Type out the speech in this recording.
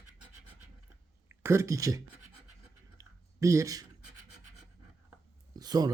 42. 1, sonra.